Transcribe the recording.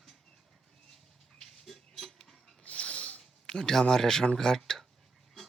এটা আমার ration card.